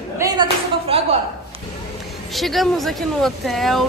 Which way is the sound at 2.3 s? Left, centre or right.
Centre.